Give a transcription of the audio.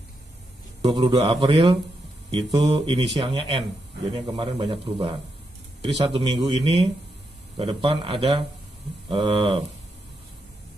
22 April itu inisialnya N. Jadi yang kemarin banyak perubahan. Jadi satu minggu ini ke depan ada.